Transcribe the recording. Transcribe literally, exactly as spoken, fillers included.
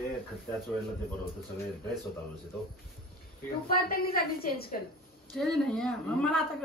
त्याच वेळेला ते बरं होतं, सगळे ड्रेस होता व्यवस्थित हो. तू पण त्यांनी जागी चेंज कर. चेंज नाही आहे. मग मला आता.